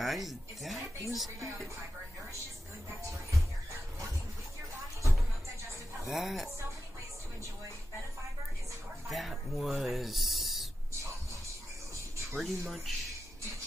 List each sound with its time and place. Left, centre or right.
0.0 s speech: centre
2.9 s music: right
6.0 s speech: centre
9.1 s a sound: centre
12.4 s speech: centre